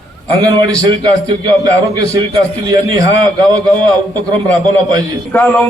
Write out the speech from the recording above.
अंगणवाडी सेविका असतील किंवा आपल्या आरोग्य सेविका असतील, यांनी हा गावागावा उपक्रम राबवला पाहिजे. का लावून?